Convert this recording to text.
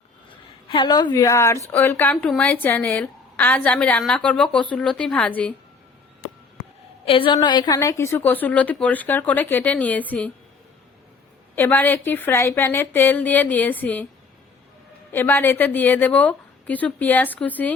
Hello viewers, welcome to my channel. আজ আমি রান্না করব কচুরলতি ভাজি। এজন্য এখানে কিছু কচুরলতি পরিষ্কার করে কেটে নিয়েছি। এবার একটি ফ্রাই প্যানে তেল দিয়ে দিয়েছি। এবার এতে দিয়ে দেব কিছু পেঁয়াজ কুচি।